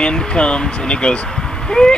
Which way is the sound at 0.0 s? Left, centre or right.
Left.